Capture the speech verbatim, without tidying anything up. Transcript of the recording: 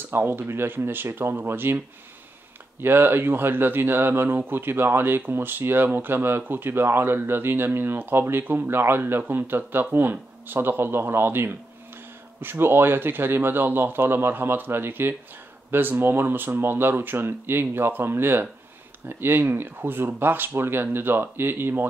A'udhu billahi minash shaytonir rojim. Ya ayyuhallazina amanu kutiba alaykumus siyamu kama kutiba alal ladzina min qablikum la'allakum tattaqun. Sadaqallohul azim. Ushbu oyati karimada Alloh taolo marhamat qiladiki, biz mo'min musulmonlar uchun eng yoqimli, eng huzurbaxsh bo'lgan nido, ey iymon.